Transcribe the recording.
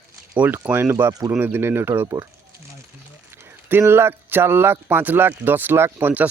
Old coin বা পুরোনো দিনের নোটের ওপর। 3 লাখ, 4 লাখ, 5 লাখ, 10 লাখ, 50।